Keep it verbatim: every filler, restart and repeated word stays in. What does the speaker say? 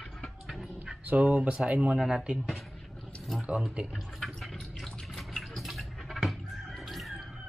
So, basahin muna natin ng kaunti.